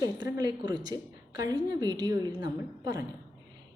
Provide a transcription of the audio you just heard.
ക്ഷേത്രങ്ങളെക്കുറിച്ച് കഴിഞ്ഞ വീഡിയോയിൽ നമ്മൾ പറഞ്ഞു.